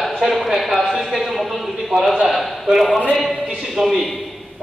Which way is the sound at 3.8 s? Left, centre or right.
Right.